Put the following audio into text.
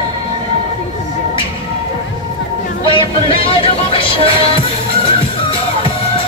왜 예쁜 날 두고 가시나.